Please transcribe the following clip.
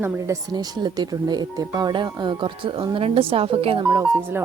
നമ്മുടെ ഡെസ്റ്റിനേഷനിൽ എത്തിയിട്ടുണ്ട്. എത്തിയപ്പോൾ അവിടെ കുറച്ച് ഒന്ന് രണ്ട് സ്റ്റാഫൊക്കെ നമ്മുടെ ഓഫീസിൽ.